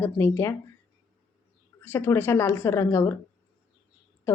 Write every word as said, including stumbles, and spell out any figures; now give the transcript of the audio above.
नाही त्या. अशा थोड्याशा लालसर रंगावर.